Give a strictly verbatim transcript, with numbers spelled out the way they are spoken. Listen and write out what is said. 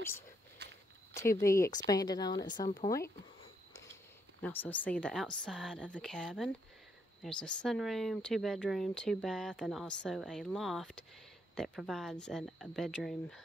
To be expanded on at some point. You can also see the outside of the cabin. There's a sunroom, two bedroom, two bath, and also a loft that provides an, a bedroom.